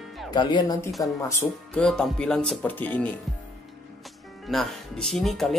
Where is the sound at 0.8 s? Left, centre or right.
Centre.